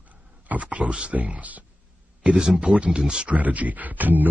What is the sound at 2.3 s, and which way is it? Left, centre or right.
Speech, centre.